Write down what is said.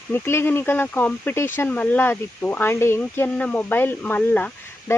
ನಿಕ್ಲೆಗ್ ನಿಕಲ್ನ competition Mallya ಆದಿಪ್ಪು, and ಎಂಕ್ ಎನ್ನ ಮೊಬೈಲ್ ಮಲ್ಲ.